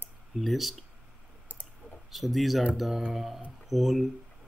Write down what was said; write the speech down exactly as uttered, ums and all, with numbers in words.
list. So these are the whole.